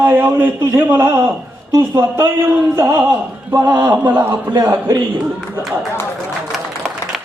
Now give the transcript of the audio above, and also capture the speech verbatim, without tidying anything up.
यावेळेस तुझे मला तू स्वतः येऊन जा बाळा, मला आपल्या घरी घेऊन जा.